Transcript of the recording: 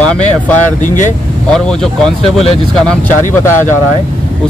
वहाँ में FIR देंगे और वो जो कांस्टेबल है जिसका नाम चारी बताया जा रहा है,